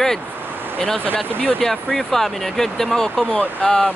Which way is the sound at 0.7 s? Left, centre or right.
Centre.